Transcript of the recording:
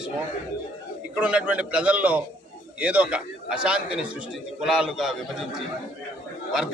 ఇక్కడ ఉన్నటువంటి ప్రజల్లో ఏదో ఒక అశాంతిని సృష్టించి కులాలుగా విభజించి.